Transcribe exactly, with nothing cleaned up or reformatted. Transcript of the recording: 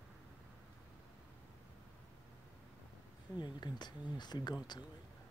And yeah, you continuously go to it.